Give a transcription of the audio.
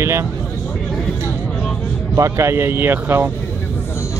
Пока я ехал.